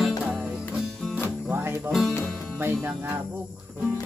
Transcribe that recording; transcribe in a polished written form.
Wa hibaw may nangabog.